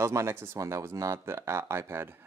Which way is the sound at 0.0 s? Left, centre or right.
Right.